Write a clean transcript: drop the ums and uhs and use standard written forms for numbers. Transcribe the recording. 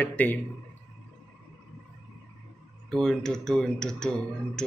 80 2 into 2 into 2 into.